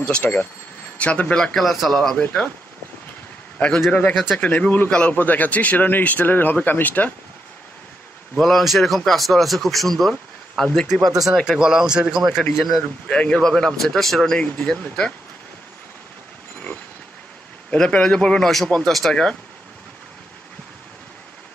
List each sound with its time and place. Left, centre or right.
0.2 s a man's voice: left; by 2.1 s centre
3.5 s a man's voice: centre
4.1 s speech: centre
4.4 s a man's voice: left
8.4 s speech: centre
10.9 s a man's voice: centre
12.5 s speech: centre
13.1 s speech: centre
14.4 s speech: centre
16.5 s a sound: left
17.6 s speech: centre
18.8 s speech: centre